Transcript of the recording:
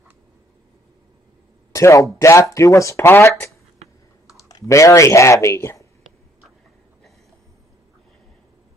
Till Death Do Us Part. Very heavy.